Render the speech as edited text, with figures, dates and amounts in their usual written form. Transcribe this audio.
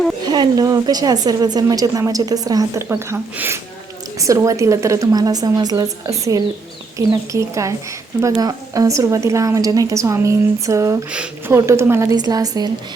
Hello, कशा आहात सर्वजण? मजेत ना? मजेतच राहा. तर बघा, सुरुवातीला तर तुम्हाला समजलंच असेल की नक्की काय. तर बघा, सुरुवातीला म्हणजे नाही का स्वामींचं फोटो तुम्हाला दिसला असेल.